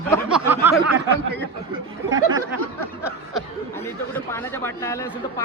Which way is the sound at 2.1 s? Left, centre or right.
Centre.